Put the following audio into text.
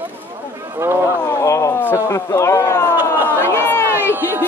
Oh. Yay!